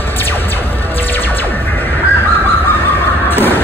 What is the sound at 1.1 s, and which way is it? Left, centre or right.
Music, left.